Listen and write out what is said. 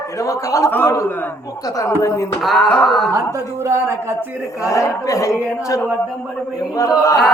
ఎడమ కాలు ఒక్క తన్ను తన్నింది. అంత దూరాన కచ్చిరి కాలు అడ్డం పడిపోయిందో.